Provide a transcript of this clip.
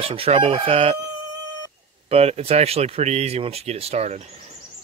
Some trouble with that, but it's actually pretty easy once you get it started.